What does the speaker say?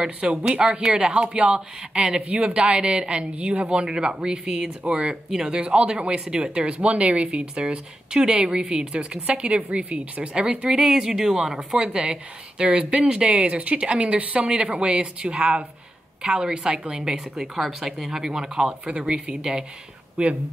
So we are here to help y'all. And if you have dieted and you have wondered about refeeds, or, you know, there's all different ways to do it. There's 1 day refeeds, there's 2 day refeeds, there's consecutive refeeds, there's every 3 days you do one or fourth day, there's binge days, there's cheat. I mean, there's so many different ways to have calorie cycling, basically carb cycling, however you want to call it, for the refeed day. We have